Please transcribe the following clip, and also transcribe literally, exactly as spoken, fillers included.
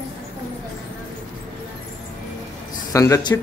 संरक्षित।